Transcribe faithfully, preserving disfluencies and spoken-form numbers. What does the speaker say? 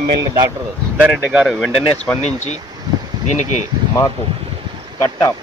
MLA doctor Siddha Reddy గారు వెంటనే స్పందించి దీనికి మాకు కట్ట.